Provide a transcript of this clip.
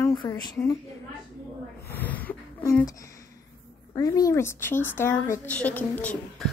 Version. And Ruby was chased out of a chicken coop.